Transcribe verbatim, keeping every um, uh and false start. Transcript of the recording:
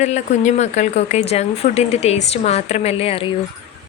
ഉള്ള കുഞ്ഞു മക്കൾക്കൊക്കെ ജങ്ക് ഫുഡിന്റെ ടേസ്റ്റ് മാത്രമല്ലേ അറിയൂ.